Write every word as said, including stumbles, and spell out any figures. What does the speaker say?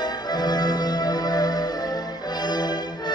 (no speech)